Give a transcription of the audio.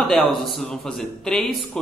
Uma delas vocês vão fazer três